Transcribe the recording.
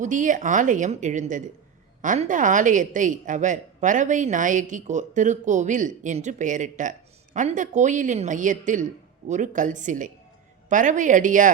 புதிய ஆலயம் எழுந்தது. அந்த ஆலயத்தை அவர் பரவை நாயகி திருக்கோவில் என்று பெயரிட்டார். அந்த கோயிலின் மையத்தில் ஒரு கல் சிலை. பறவை அடியார்.